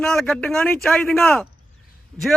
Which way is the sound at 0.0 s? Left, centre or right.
Centre.